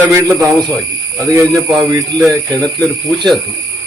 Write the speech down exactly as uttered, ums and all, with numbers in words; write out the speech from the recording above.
വീട്ടിൽ താമസമാക്കി. അത് കഴിഞ്ഞപ്പോൾ ആ വീട്ടിലെ കിണറ്റിലൊരു പൂച്ച എത്തും.